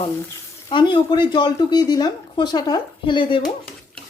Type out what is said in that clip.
আমি ওপরে জলটুকুই দিলাম, খোসাটা ফেলে দেব।